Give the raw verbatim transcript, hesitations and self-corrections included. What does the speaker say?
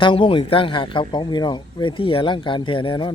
ทางวงอีกต่างหากครับของพี่น้องเวทีอลังการแท้แน่นอน。